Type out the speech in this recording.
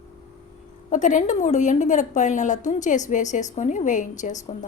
ఒక 2-3 ఎండుమిరపకాయలను అలా తుంచేసి వేసేసుకొని వేయించేసుకుందాం.